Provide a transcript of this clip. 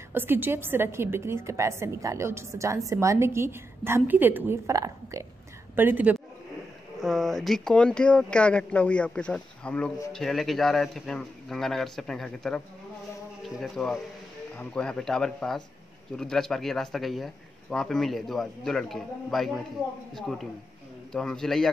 उसकी जेब से रखी बिक्री के पैसे निकाले और उसे जान से मारने की धमकी देते हुए फरार हो गए। पीड़ित जी कौन थे और क्या घटना हुई आपके साथ? हम लोग ठेला लेके जा रहे थे अपने गंगानगर से अपने घर की तरफ, ठीक है। तो हमको यहाँ पे टावर के पास जो रुद्राक्ष पार्क की रास्ता गई है वहाँ पे मिले दो लड़के बाइक में थे, स्कूटी में। तो हम लैया।